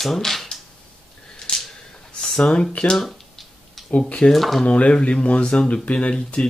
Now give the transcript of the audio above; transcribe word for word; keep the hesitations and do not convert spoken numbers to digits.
cinq. cinq, auquel on enlève les moins un de pénalité.